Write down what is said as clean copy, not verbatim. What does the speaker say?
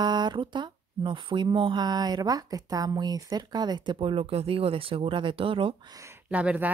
Ruta nos fuimos a Hervás, que está muy cerca de este pueblo que os digo de Segura de Toro. La verdad